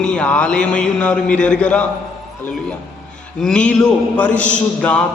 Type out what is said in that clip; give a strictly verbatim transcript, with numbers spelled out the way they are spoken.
ఆలయమై ఉన్నారు, మీరు ఎరగరా? హల్లెలూయా. నీలో పరిశుద్ధాత్మ.